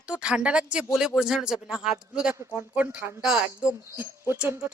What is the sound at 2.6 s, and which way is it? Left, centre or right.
Speech, right.